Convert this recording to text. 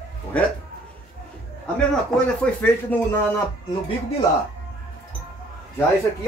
Correto? A mesma coisa foi feita no bico de lá. Já esse aqui.